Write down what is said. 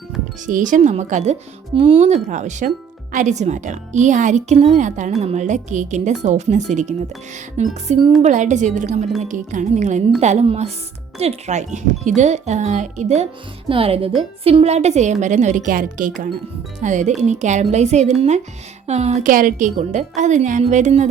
ശേഷം നമുക്കത് 3 പ്രാവശ്യം അരിച്ച് മാറ്റണം. ഈ അരിക്കുന്നതിനകത്താണ് നമ്മളുടെ കേക്കിന്റെ സോഫ്റ്റ്നെസ് ഇരിക്കുന്നത്. നമുക്ക് സിമ്പിളായിട്ട് ചെയ്തെടുക്കാൻ പറ്റുന്ന കേക്കാണ്. നിങ്ങൾ എന്തായാലും മസ്റ്റ് ട്രൈ. ഇത് എന്ന് പറയുന്നത് സിമ്പിളായിട്ട് ചെയ്യാൻ പറ്റുന്ന ഒരു ക്യാരറ്റ് കേക്കാണ്. അതായത് ഇനി കാരമലൈസ് ചെയ്തിരുന്ന ക്യാരറ്റ് കേക്കുണ്ട്, അത് ഞാൻ വരുന്നത്.